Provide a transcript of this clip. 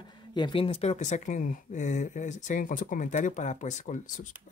Y en fin, espero que saquen con su comentario para pues.